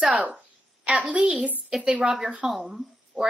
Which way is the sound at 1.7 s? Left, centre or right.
Centre.